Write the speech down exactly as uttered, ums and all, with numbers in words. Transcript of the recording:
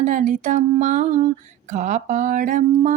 Lalithamma కాపాడమ్మ.